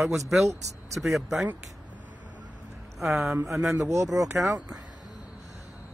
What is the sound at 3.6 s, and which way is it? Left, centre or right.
Speech, centre.